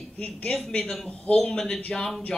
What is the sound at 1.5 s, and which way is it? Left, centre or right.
Speech, centre.